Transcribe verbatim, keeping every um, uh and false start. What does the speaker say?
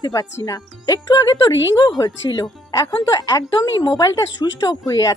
পাচ্ছি না। একটু আগে তো রিংও হচ্ছিল, এখন তো একদমই মোবাইলটা সুইচ অফ হয়ে আছে।